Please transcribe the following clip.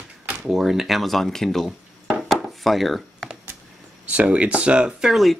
or an Amazon Kindle Fire. So it's fairly